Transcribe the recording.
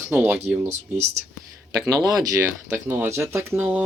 Технології в нас в місті. Технологія, технологія, технологія.